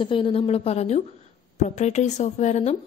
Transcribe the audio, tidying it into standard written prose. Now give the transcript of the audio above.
എന്ന് നമ്മൾ പറഞ്ഞു, പ്രൊപ്രൈറ്ററി സോഫ്റ്റ്വെയർ എന്നും.